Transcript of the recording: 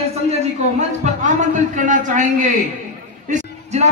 संजय जी को मंच पर आमंत्रित करना चाहेंगे। इस जिला।